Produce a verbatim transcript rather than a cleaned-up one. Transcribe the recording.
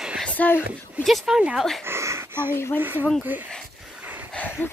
So we just found out that we went to the wrong group.